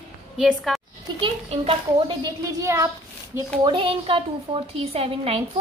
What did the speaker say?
ये इसका, ठीक है, इनका कोड है, देख लीजिए आप, ये कोड है इनका 243794।